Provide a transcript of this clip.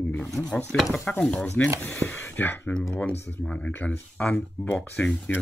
Nehmen, ne? Aus der Verpackung rausnehmen. Ja, wir wollen uns das mal ein kleines Unboxing hier.